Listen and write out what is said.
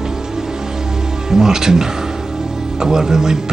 Հիմա արդեն կվարվեմ այնպես,